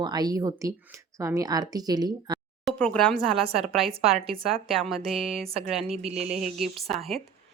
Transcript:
आई होती. सो आम्ही आरती केली. तो प्रोग्राम झाला सरप्राईज पार्टीचा, त्यामध्ये सगळ्यांनी दिलेले हे गिफ्ट्स आहेत.